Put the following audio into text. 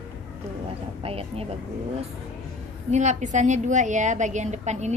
Tuh warna payetnya bagus. Ini lapisannya dua ya, bagian depan ini.